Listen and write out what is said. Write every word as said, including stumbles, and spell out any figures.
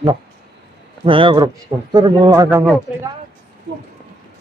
Da. Na Europskom trgu lagano.